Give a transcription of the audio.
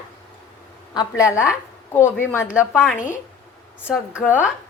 आपल्याला कोबीमधलं पाणी सगळं.